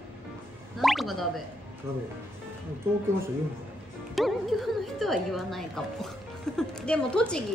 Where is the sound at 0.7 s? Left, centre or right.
Centre.